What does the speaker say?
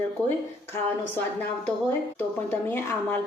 કોઈ ખાવાનો સ્વાદ ના આવતો હોય તો પણ તમે આ માલ.